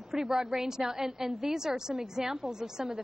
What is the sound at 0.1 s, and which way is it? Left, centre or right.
A woman's voice, centre.